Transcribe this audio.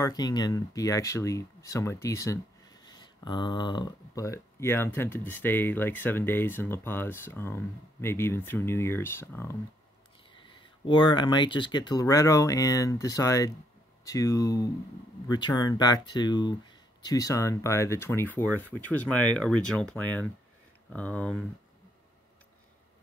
Parking and be actually somewhat decent. But yeah, I'm tempted to stay like 7 days in La Paz, maybe even through New Year's. Or I might just get to Loreto and decide to return back to Tucson by the 24th, which was my original plan.